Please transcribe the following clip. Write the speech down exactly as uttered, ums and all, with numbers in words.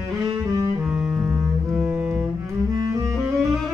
(no speech)